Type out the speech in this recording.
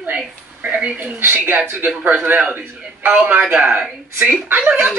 Like, for everything. She got two different personalities. Oh my God. See? I know y'all.